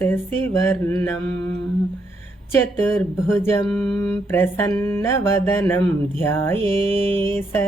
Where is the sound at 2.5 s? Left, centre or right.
Centre.